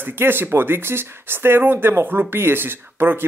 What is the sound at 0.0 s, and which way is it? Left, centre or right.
Speech, right.